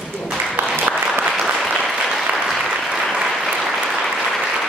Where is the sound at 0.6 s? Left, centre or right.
Right.